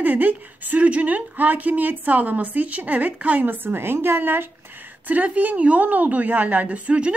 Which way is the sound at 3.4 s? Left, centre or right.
Right.